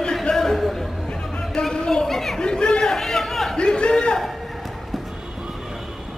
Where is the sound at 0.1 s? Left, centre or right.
Centre.